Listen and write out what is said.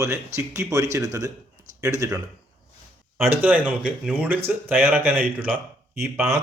പോലെ ചിക്കി പൊരിച്ചെടുത്തത് എടുത്തിട്ടുണ്ട്. അടുത്തതായി നമുക്ക് നൂഡിൽസ് തയ്യാറാക്കാനായിട്ടുള്ള ഈ പാത്രം.